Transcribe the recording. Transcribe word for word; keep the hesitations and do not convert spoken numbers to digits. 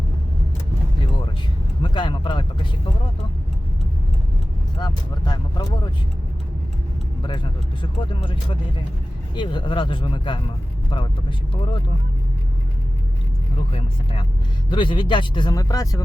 Ліворуч. Вмикаємо правий показчик повороту. Сам повертаємо праворуч. Обережно, тут пішоходи можуть ходити. І одразу ж вимикаємо правий показчик повороту. Рухаємося прямо. Друзі, віддячити за мою працю. Ви